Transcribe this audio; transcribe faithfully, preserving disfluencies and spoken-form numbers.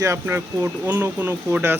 আপনার কোড অন্য কোনো কোড আছে।